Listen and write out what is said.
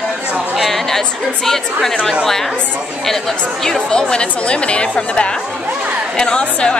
And as you can see, it's printed on glass, and it looks beautiful when it's illuminated from the back. And also,